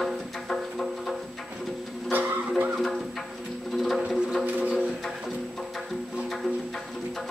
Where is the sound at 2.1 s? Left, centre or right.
Right.